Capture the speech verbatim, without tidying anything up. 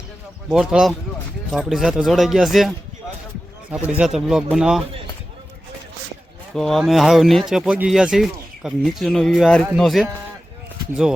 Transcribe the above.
બોર તળાવ. તો આપણી સાથે જોડાઈ ગયા છે, આપણી સાથે બ્લોગ બનાવવા. તો અમે હવે નીચે પહોંચી ગયા છીએ. કાંઈક નીચેનો વ્યૂ આ રીતનો છે, જો.